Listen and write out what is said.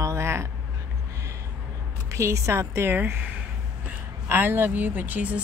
All that. Peace out there. I love you, but Jesus